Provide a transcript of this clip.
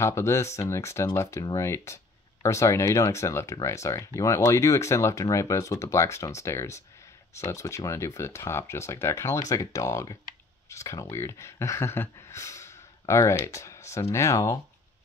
Top of this and extend left and right. Or sorry, no, you don't extend left and right, sorry. You want, well, you do extend left and right, but it's with the blackstone stairs. So that's what you want to do for the top, just like that. Kind of looks like a dog, which is kind of weird. All right, so now